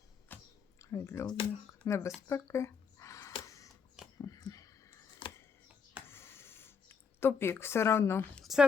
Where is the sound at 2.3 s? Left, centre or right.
Left.